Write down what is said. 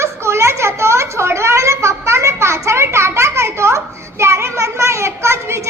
સ્કૂલે જતો, છોડવા આવેલા પપ્પાને પાછળ ટાટા કહેતો, ત્યારે મનમાં એક જ વિચાર.